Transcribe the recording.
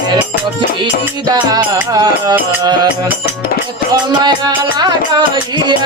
প্রতিদান, এত মায়া লাগাইয়া।